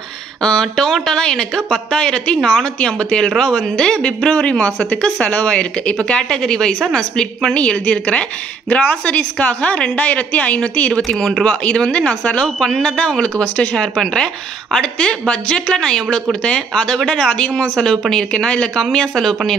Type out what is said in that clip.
டோட்டலாக எனக்கு 10,457 ரூபா வந்து பிப்ரவரி மாதத்துக்கு செலவாயிருக்கு. இப்போ கேட்டகரி வைஸாக நான் ஸ்ப்ளிட் பண்ணி எழுதியிருக்கிறேன். கிராசரிஸ்க்காக 2,523 ரூபா. இது வந்து நான் செலவு பண்ணதை உங்களுக்கு ஃபஸ்ட்டு ஷேர் பண்ணுறேன். அடுத்து பட்ஜெட்டில் நான் எவ்வளோ கொடுத்தேன், அதை விட நான் அதிகமாக செலவு பண்ணியிருக்கேன்னா இல்லை கம்மியாக செலவு பண்ணியிருக்கேன்.